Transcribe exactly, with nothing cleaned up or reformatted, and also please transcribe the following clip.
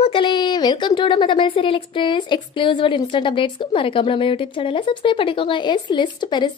மக்களே, welcome to நம்ம Tamil serial express. Exclusive and instant அப்டேட்ஸ்க்கு மறக்காம நம்ம யூடியூப் சேனலை சப்ஸ்கிரைப் பண்ணிக்கோங்க. எஸ், லிஸ்ட் பெருசு.